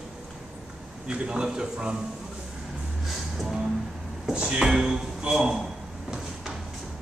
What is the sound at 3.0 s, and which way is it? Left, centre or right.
Music, centre.